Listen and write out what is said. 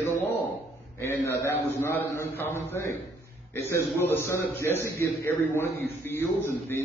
Along. And that was not an uncommon thing. It says, will the son of Jesse give every one of you fields and vineyards?